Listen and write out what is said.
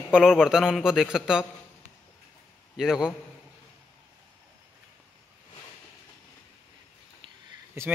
चप्पल और बर्तन उनको देख सकते हो आप। ये देखो इसमें।